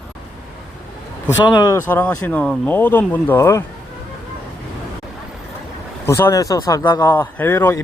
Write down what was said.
부산을 사랑하시는 모든 분들, 부산에서 살다가 해외로